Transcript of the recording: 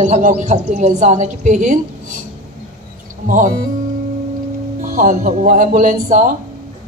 Lhagao kikhat teng le jana kipe hin. Amahon hal lha uva ambulance a.